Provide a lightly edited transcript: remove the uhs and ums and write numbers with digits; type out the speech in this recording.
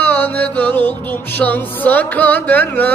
Neden oldum şansa kadere.